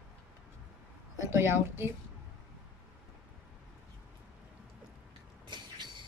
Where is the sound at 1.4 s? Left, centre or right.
Right.